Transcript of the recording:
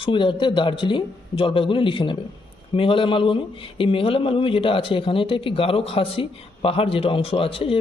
সুবিধার্থে দার্জিলিং, জলপাইগুড়ি লিখে নেবে। মেঘালয় মালভূমি, এই মেঘালয় মালভূমি যেটা আছে এখানে, এটা একটি গারো খাসি পাহাড় যেটা অংশ আছে, যে।